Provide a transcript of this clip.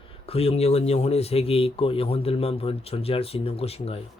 그 영역은 영혼의 세계에 있고 영혼들만 존재할 수 있는 곳인가요?